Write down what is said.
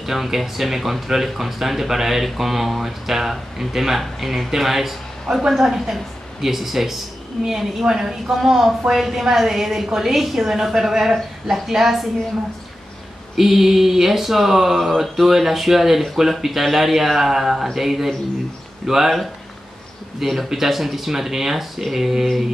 Tengo que hacerme controles constantes para ver cómo está en el tema de eso. ¿Hoy cuántos años tenés? 16. Bien, y bueno, ¿y cómo fue el tema del colegio, de no perder las clases y demás? Y eso tuve la ayuda de la escuela hospitalaria de ahí del lugar, del Hospital Santísima Trinidad.